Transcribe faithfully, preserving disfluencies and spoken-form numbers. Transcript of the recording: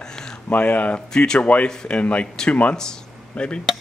My uh, future wife in like two months, maybe.